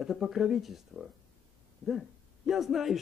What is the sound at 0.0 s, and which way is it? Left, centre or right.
Speech, centre.